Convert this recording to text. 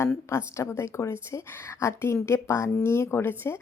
পাঁচটা বোধহয় করেছে, আর তিনটে পান নিয়ে করেছে।